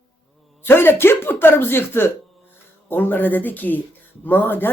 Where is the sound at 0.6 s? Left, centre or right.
Left.